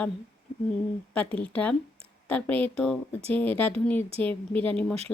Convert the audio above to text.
পাতিলটা। তারপরে তো যে রাঁধুনির যে বিরিয়ানি মশলা।